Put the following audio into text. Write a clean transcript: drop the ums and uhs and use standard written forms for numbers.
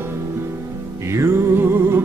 You.